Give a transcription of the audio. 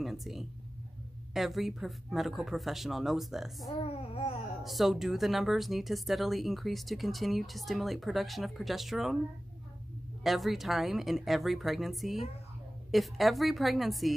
Pregnancy. Every medical professional knows this. So do the numbers need to steadily increase to continue to stimulate production of progesterone? Every time in every pregnancy? If every pregnancy